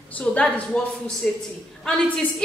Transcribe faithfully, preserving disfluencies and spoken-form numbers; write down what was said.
So that is what food safety, and it is.